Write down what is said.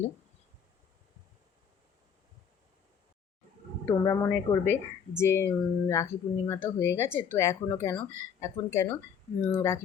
তোমরা মনে করবে যে রাখি পূর্ণিমা তো হয়ে গেছে, তো এখনও কেন, এখন কেন রাখি।